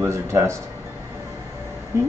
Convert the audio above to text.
Wizard test.